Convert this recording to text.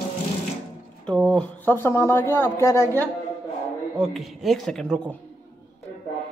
तो सब सामान आ गया, अब क्या रह गया? ओके एक सेकंड रुको।